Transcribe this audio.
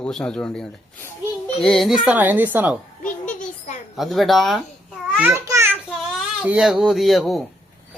కూర్చున్నావు చూడండి. ఏం తీస్తావు? ఏం తీస్తున్నావు? అద్దు బేటా, తీయకు తీయకు.